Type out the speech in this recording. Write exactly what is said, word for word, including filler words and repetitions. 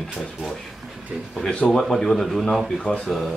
Interest wash. Okay. Okay, so what, what do you want to do now? Because uh,